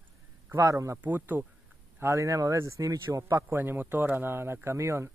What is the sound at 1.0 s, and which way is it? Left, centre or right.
Speech, right.